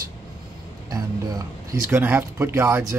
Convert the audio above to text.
And he's going to have to put guides